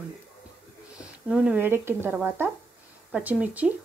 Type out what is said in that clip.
నూనె వేడెక్కిన తర్వాత పచ్చిమిర్చి.